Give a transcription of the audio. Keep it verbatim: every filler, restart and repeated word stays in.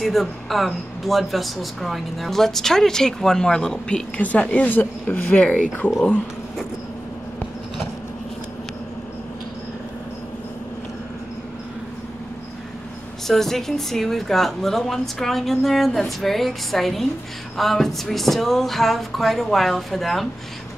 See the um, blood vessels growing in there. Let's try to take one more little peek because that is very cool. So as you can see, we've got little ones growing in there, and that's very exciting. Um, it's, we still have quite a while for them.